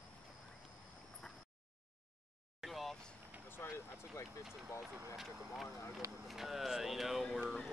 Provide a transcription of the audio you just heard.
That's why I took like 15 balls with me. I took them all and I go pick them up. You know, we're.